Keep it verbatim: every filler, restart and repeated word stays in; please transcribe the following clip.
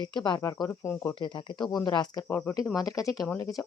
বারবার করে ফোন করতে থাকে। তো বন্ধুরা, আজকের পর্বটি তোমাদের কাছে কেমন লেগেছে?